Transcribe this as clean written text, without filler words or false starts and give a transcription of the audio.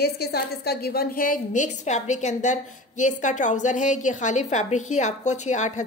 इसके साथ इसका गिवन है मिक्स फैब्रिक के अंदर। ये इसका ट्राउज़र है। ये खाली फैब्रिक ही आपको 6-8।